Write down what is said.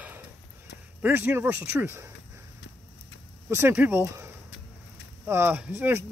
But here's the universal truth. The same people,